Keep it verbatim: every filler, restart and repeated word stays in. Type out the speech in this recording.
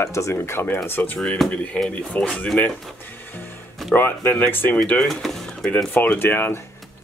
That doesn't even come out, so it's really, really handy. It forces in there. Right, then the next thing we do, we then fold it down.